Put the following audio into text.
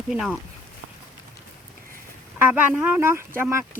พี่น้อง บ้านเฮาเนาะจะมัก